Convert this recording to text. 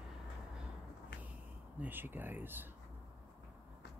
There she goes.